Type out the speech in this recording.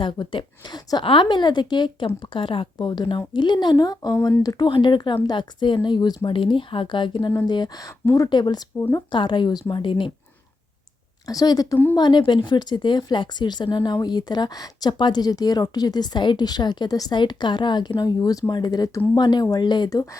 ಆಗುತ್ತೆ. ಸೊ ಆಮೇಲೆ ಅದಕ್ಕೆ ಕೆಂಪು ಖಾರ ಹಾಕ್ಬೋದು ನಾವು. ಇಲ್ಲಿ ನಾನು ಒಂದು 200 ಗ್ರಾಮ್ದ ಅಗಸೆಯನ್ನು ಯೂಸ್ ಮಾಡೀನಿ. ಹಾಗಾಗಿ ನಾನೊಂದು 3 ಟೇಬಲ್ ಸ್ಪೂನು ಖಾರ ಯೂಸ್ ಮಾಡೀನಿ. ಸೊ ಇದು ತುಂಬಾ ಬೆನಿಫಿಟ್ಸ್ ಇದೆ. ಫ್ಲ್ಯಾಕ್ಸ್ ಸೀಡ್ಸನ್ನು ನಾವು ಈ ಥರ ಚಪಾತಿ ಜೊತೆ, ರೊಟ್ಟಿ ಜೊತೆ ಸೈಡ್ ಡಿಶ್ ಹಾಕಿ ಅಥವಾ ಸೈಡ್ ಖಾರ ಆಗಿ ನಾವು ಯೂಸ್ ಮಾಡಿದರೆ ತುಂಬಾ ಒಳ್ಳೆಯದು.